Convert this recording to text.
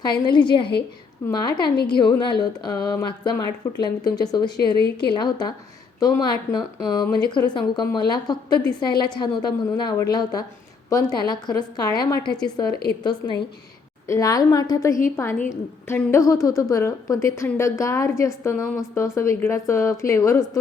Finally जे आहे माठ आम्ही घेऊन आलो. मागचा माठ फुटला, मी तुमच्यासोबत शेअरही केला होता. तो माठनं म्हणजे खरं सांगू का, मला फक्त दिसायला छान होता म्हणून आवडला होता, पण त्याला खरंच काळ्या माठाची सर येतच नाही. लाल माठातही पाणी थंड होत होतं बरं, पण ते थंडगार जे असतं ना, मस्त असं वेगळाच फ्लेवर असतो.